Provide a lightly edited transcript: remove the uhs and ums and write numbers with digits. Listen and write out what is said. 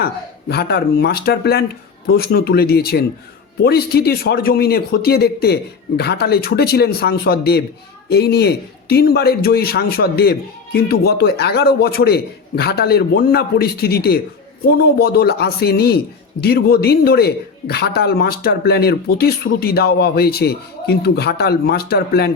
Ghatal master plan প্রশ্ন তুলে দিয়েছেন। পরিস্থিতি সরজমিনে খতিয়ে দেখতে ঘাটালে ছুটেছিলেন সাংসদ দেব। এই নিয়ে তিনবারের জয়ী সাংসদ দেব, কিন্তু গত 11 বছরে ঘাটালের বন্যা পরিস্থিতিতে কোনো বদল আসেনি। দীর্ঘদিন ধরে ঘাটাল মাস্টার প্ল্যানের প্রতিশ্রুতি দেওয়া হয়েছে, কিন্তু ঘাটাল মাস্টার প্ল্যান।